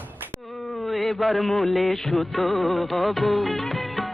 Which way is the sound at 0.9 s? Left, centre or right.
Centre.